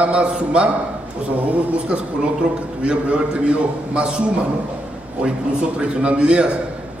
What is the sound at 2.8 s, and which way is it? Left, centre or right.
A man's voice, right.